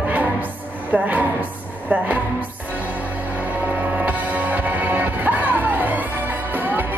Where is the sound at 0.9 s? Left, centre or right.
Right.